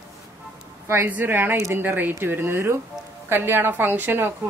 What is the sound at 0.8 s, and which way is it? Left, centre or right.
A woman's voice, right.